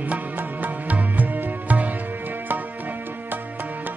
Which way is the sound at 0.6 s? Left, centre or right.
Right.